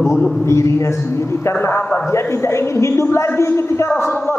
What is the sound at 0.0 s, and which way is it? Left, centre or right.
A man's voice, left.